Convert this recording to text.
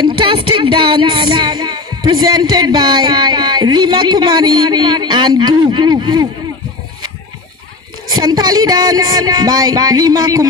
Fantastic dance presented by Rima Kumari and group. Santali dance by Rima Kumari.